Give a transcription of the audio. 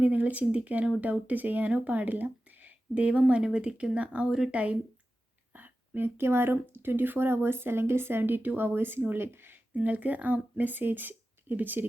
നിങ്ങൾ ചിന്തിക്കാനോ ഡൗട്ട് ചെയ്യാനോ പാടില്ല. ദൈവം അനുവദിക്കുന്ന ആ ഒരു ടൈം മിക്കവാറും 24 അവേഴ്സ് അല്ലെങ്കിൽ 72 അവേഴ്സിനുള്ളിൽ നിങ്ങൾക്ക് ആ മെസ്സേജ് ലഭിച്ചിരിക്കും.